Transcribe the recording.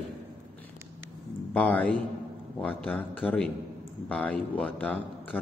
Buy واتە کڕین. Buy واتە.